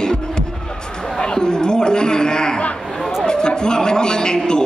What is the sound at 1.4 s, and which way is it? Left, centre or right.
A man's voice, left.